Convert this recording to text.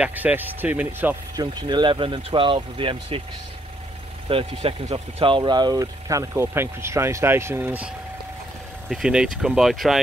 Access 2 minutes off junction 11 and 12 of the M6, 30 seconds off the toll road, Cannock or Penkridge train stations if you need to come by train.